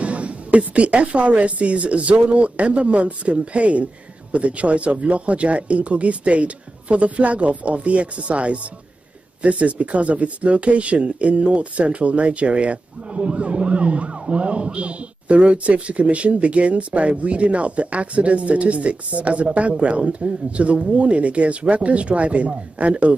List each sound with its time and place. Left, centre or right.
0.0 s speech: right